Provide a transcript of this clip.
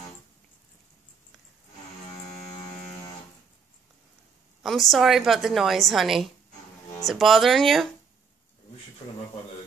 I'm sorry about the noise, honey. Is it bothering you? We should put them up on the